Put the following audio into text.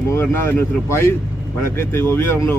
Mover nada en nuestro país para que este gobierno.